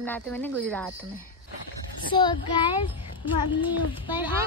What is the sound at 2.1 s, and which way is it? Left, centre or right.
A child's voice, centre.